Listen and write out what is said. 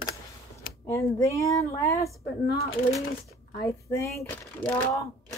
And then last but not least, I think, y'all,